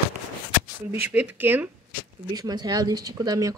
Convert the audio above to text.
Um bicho bem pequeno. Um bicho mais realístico da minha.